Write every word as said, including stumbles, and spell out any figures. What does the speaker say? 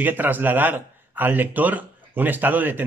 Trasladar al lector un estado de